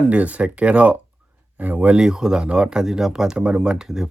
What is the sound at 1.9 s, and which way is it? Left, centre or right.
Speech, centre.